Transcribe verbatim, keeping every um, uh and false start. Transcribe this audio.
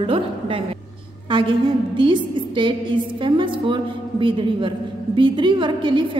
और डायमंड। आगे हैं, this state is famous for Bidri work. Bidri work के लिए।